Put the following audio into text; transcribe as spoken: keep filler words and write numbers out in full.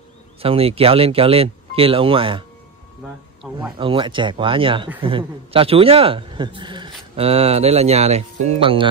Xong thì kéo lên kéo lên. Kia là ông ngoại à? Vâng, ông ngoại. Ông ngoại trẻ quá nhỉ. Chào chú nhá. À, đây là nhà này, cũng bằng.